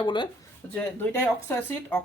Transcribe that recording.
বলে যে দুইটাই অক্সো অ্যাসিড।